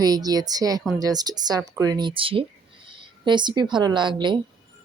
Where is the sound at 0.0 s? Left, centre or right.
Centre.